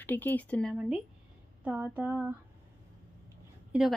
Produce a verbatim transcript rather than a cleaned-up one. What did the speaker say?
Fifty K ఇస్తున్నామండి. తర్వాత ఇది ఒక.